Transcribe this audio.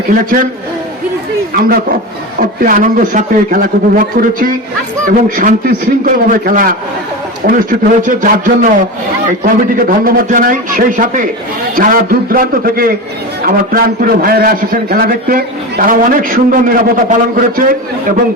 খেলেছেন। আমরা অতি আনন্দের সাথে এই খেলাকে উপভোগ করেছি এবং শান্তি শৃঙ্খলভাবে খেলা অনুষ্ঠিত হয়েছে, যার জন্য এই কমিটিকে ধন্যবাদ জানাই। সেই সাথে যারা দূর দূরান্ত থেকে আমার প্রাণপ্রিয় ভাইয়েরা এসেছেন খেলা দেখতে, তারা অনেক সুন্দর নিরাপত্তা পালন করেছে এবং।